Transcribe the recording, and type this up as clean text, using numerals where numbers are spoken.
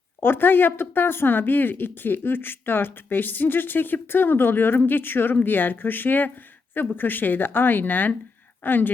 Ortayı yaptıktan sonra 1, 2, 3, 4, 5 zincir çekip tığımı doluyorum. Geçiyorum diğer köşeye ve bu köşeyi de aynen önce.